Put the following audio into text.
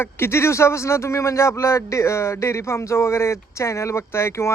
किती दिवसापासून तुम्ही म्हणजे आपलं डेअरी फार्मचं वगैरे चॅनल बघताय किंवा?